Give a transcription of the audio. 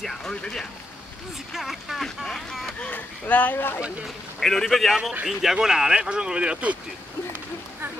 Lo ripetiamo. Vai, vai. E lo ripetiamo in diagonale, facendolo vedere a tutti.